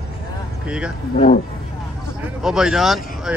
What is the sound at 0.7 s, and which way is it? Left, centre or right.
Speech, centre.